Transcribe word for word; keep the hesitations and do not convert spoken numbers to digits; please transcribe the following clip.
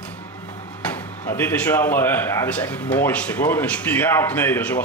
Nou, dit is wel, uh, ja, dit is echt het mooiste. Gewoon een spiraalkneder zoals